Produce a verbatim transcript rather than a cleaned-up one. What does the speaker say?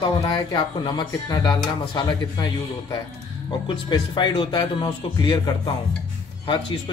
होना है कि आपको नमक कितना डालना, मसाला कितना यूज़ होता है, और कुछ स्पेसिफाइड होता है तो मैं उसको क्लियर करता हूँ। हर चीज़ को।